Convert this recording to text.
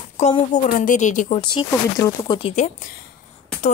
কম উপকরণ দিয়ে রেডি করছি খুবই দ্রুত গতিতে। তো।